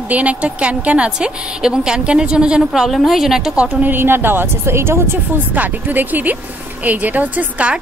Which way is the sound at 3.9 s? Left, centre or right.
Right.